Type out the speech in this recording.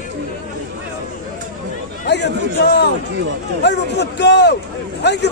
Ajde puta! Ajmo puta! Ajde.